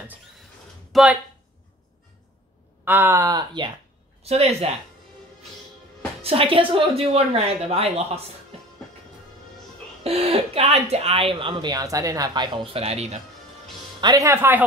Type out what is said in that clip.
But, yeah. So there's that. So I guess we'll do one random. I lost. God, I'm gonna be honest. I didn't have high hopes for that either. I didn't have high hopes.